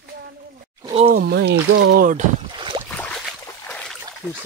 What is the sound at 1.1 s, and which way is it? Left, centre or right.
Speech, right.